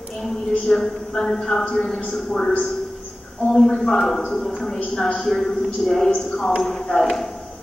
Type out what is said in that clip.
And leadership, Leonard Peltier and their supporters' only rebuttal to the information I shared with you today is to call me pathetic.